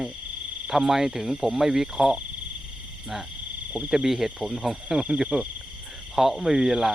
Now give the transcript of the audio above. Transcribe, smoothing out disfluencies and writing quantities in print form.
ทำไมถึงผมไม่วิเคราะห์ นะผมจะมีเหตุผลของผมอยู่ เพราะไม่มีเวลา